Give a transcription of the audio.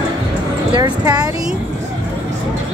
There's Patty.